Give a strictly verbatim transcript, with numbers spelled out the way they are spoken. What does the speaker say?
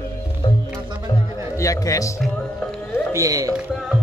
Iya, guys. Piye?